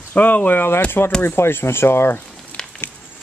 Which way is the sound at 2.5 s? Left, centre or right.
Left.